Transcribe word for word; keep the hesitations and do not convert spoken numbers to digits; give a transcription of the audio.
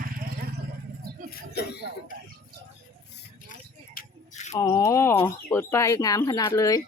อ๋อ เปิดป้ายงามขนาดเลย